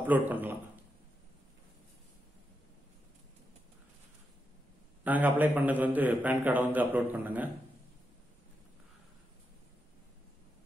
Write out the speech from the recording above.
Upload பண்ணலாம். நாங்கள் apply பண்ணது வந்து பேன் கார்டை வந்து அப்லோட் பண்ணுங்க.